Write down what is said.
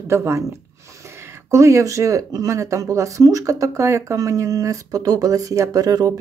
Додавання. Коли я вже, у мене там була смужка така, яка мені не сподобалася, я перероблювала.